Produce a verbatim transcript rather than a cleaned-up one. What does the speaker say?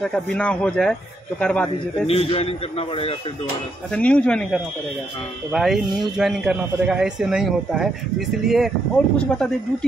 का बिना हो जाए तो करवा दीजिए। तो न्यू ज्वाइनिंग करना पड़ेगा फिर दोबारा से। अच्छा, न्यू ज्वाइनिंग करना पड़ेगा। हाँ। तो भाई न्यू ज्वाइनिंग करना पड़ेगा, ऐसे नहीं होता है। इसलिए और कुछ बता दे ड्यूटी।